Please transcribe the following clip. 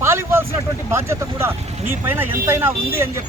పాలివ్వాల్సినటువంటి బాధ్యత కూడా నీ పైన ఎంతైనా ఉంది అని చెప్పి.